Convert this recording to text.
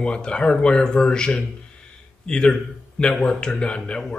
Want the hardwire version, either networked or non-networked.